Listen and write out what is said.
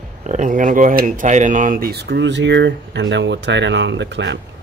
All right, I'm gonna go ahead and tighten on these screws here, and then we'll tighten on the clamp.